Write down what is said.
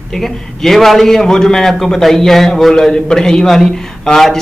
ठीक है, ये वाली है वो जो मैंने आपको बताई है वो बढ़ई वाली।